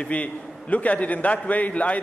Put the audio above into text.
If we look at it in that way, it'll either